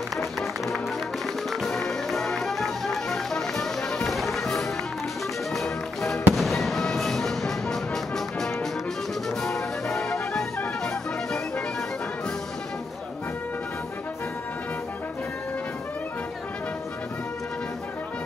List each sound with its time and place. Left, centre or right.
0.1 s music: centre
4.1 s music: centre
6.3 s fireworks: centre
9.3 s music: centre